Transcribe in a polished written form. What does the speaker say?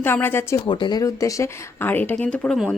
তো আমরা যাচ্ছি হোটেলের উদ্দেশ্যে, আর এটা কিন্তু পুরো।